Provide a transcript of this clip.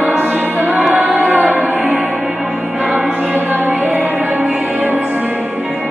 Наши корабли нам уже, наверное, не уйти.